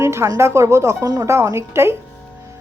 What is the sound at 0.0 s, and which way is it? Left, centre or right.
Music, right.